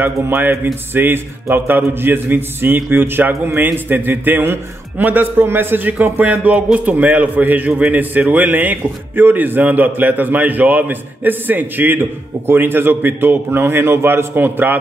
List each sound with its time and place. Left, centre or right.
0.0 s a man's voice: right